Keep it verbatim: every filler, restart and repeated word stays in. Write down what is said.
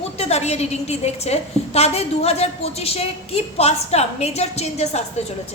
মুহূর্তে দাঁড়িয়ে রিডিংটি দেখছে, তাদের দু হাজার পঁচিশে কি পাঁচটা মেজর চেঞ্জেস আসতে চলেছে।